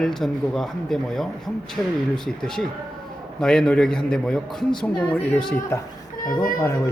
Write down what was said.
전구가 한데 모여 형체를 이룰 수 있듯이 나의 노력이 한데 모여 큰 성공을 이룰 수 있다 라고 말하고.